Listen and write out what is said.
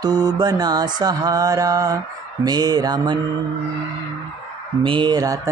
तू बना सहारा, मेरा मन मेरा।